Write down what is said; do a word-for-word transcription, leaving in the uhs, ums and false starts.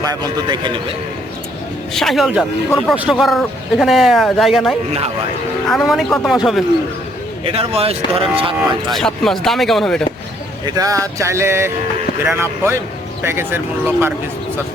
ভাই বন্ধু দেখে নেবে। শাহিওয়াল জাত, কোনো প্রশ্ন করার এখানে জায়গা নাই। না ভাই। আনুমানিক কত মাস হবে? এটার বয়স ধরেন সাত মাস ভাই। সাত মাস। দামে কেমন হবে এটা? এটা চাইলে বিরানব্বই, প্যাকেজের মূল্য পার পিস।